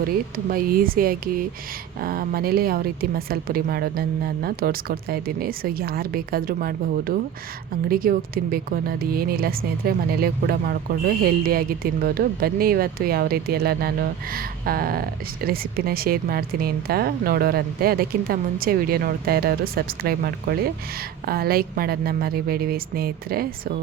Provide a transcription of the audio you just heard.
ಪುರಿ ತುಂಬ ಈಸಿಯಾಗಿ ಮನೇಲೇ ಯಾವ ರೀತಿ ಮಸಾಲೆ ಪುರಿ ಮಾಡೋದನ್ನು ತೋರಿಸ್ಕೊಡ್ತಾ ಇದ್ದೀನಿ. ಸೊ ಯಾರು ಬೇಕಾದರೂ ಮಾಡಬಹುದು, ಅಂಗಡಿಗೆ ಹೋಗಿ ತಿನ್ನಬೇಕು ಅನ್ನೋದು ಏನಿಲ್ಲ ಸ್ನೇಹಿತರೆ, ಮನೇಲೇ ಕೂಡ ಮಾಡಿಕೊಂಡು ಹೆಲ್ದಿಯಾಗಿ ತಿನ್ಬೋದು. ಬನ್ನಿ ಇವತ್ತು ಯಾವ ರೀತಿ ಎಲ್ಲ ನಾನು ರೆಸಿಪಿನ ಶೇರ್ ಮಾಡ್ತೀನಿ ಅಂತ ನೋಡೋರಂತೆ. ಅದಕ್ಕಿಂತ ಮುಂಚೆ ವಿಡಿಯೋ ನೋಡ್ತಾ ಇರೋರು ಸಬ್ಸ್ಕ್ರೈಬ್ ಮಾಡ್ಕೊಳ್ಳಿ, ಲೈಕ್ ಮಾಡೋದನ್ನ ಮರಿಬೇಡಿ ಸ್ನೇಹಿತರೆ. ಸೊ.